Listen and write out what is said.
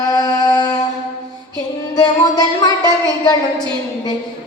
ഹിന്ദ് മുതൽ മടവികളും ചിന്തി.